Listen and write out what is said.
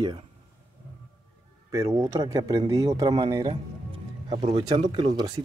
Pero otra que aprendí, otra manera, aprovechando que los bracitos.